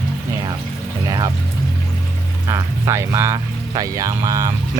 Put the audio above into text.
นี่ครับ เห็นไหมครับ ใส่ยางมา